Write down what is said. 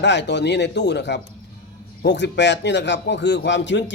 ได้ตอนนี้ในตู้นะครับ 68 นี่นะครับก็คือความชื้น